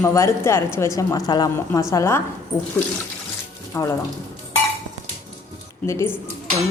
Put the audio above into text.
நம்ம வறுத்து அரைச்சி வச்ச மசாலா, உப்பு, அவ்வளோதான். இந்த டிஷ் ரொம்ப.